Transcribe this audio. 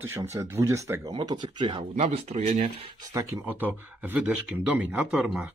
2020. Motocykl przyjechał na wystrojenie z takim oto wydeszkiem Dominator. Ma